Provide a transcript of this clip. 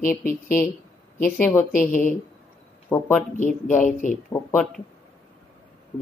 કે પીછે કેસે હોતે હૈ? પોપટ ગીત ગાય છે. પોપટ.